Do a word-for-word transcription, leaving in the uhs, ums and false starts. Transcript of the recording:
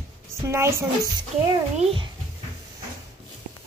It's nice and scary.